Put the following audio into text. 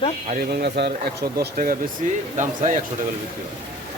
Haribhanga sir 110 টাকা বেশি দাম চাই, 100 টাকা বিক্রি হয়।